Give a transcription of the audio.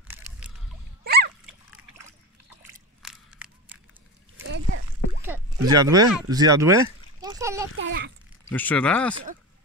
Zjadły? Zjadły? Jeszcze raz. Jeszcze raz?